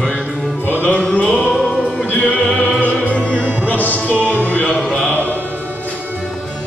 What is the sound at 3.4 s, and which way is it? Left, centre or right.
Music, right.